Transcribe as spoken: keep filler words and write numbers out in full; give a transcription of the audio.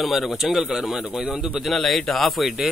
மாதிரி இருக்கும், செங்கல் கலர் மாதிரி இருக்கும். இது வந்து பார்த்தீங்கன்னா light off white.